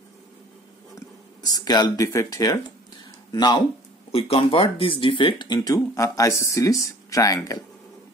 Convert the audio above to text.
Scalp defect here. Now we convert this defect into an isosceles triangle.